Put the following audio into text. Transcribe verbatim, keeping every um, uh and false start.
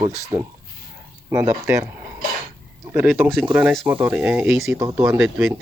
Volts dun na adapter. Pero itong synchronized motor, eh, A C to, two hundred twenty.